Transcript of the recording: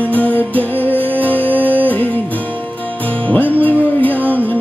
In the day when we were young.